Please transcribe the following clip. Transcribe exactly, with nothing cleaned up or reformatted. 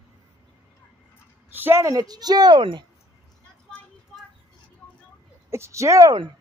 Shannon, it's June. That's why he barks, because he don't know you. It's June.